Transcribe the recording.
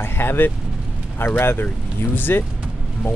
I have it, I rather use it more.